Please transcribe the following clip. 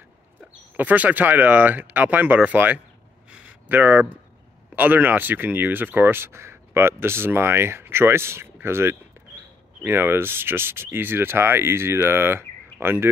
Well, first I've tied a alpine butterfly. There are other knots you can use, of course, but this is my choice because it, you know, is just easy to tie, easy to undo.